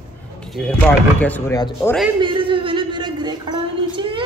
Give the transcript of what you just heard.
मेरे बाल भी कैसे हो रहे आज। अरे मेरे से पहले मेरा ग्रे खड़ा है नीचे।